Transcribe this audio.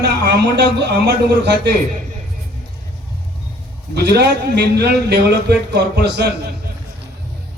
આંબાડુંગર ખાતે Gujarat mineral development corporation.